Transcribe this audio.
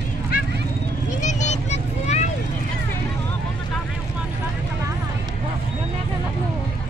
Ninulit na fly.